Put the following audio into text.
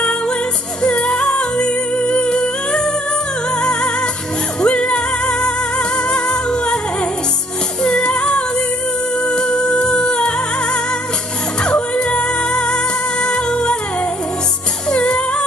Always love you. I will always love you. I will always love.